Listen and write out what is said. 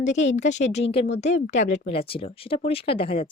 দিকে ইনকা সেই ড্রিঙ্কের মধ্যে ট্যাবলেট মেলাচ্ছিল, সেটা পরিষ্কার দেখা যাচ্ছে।